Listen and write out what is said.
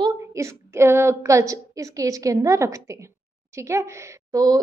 इस केज के अंदर रखते हैं, ठीक है। तो।